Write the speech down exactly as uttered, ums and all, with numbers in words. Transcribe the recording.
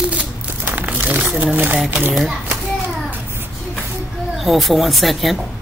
Okay, sitting in the back of there. Hold for one second.